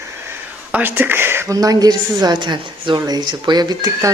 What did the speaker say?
Artık bundan gerisi zaten zorlayıcı. Boya bittikten